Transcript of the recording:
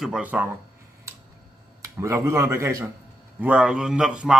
Brother Summer. Because we're going on vacation. We're another small.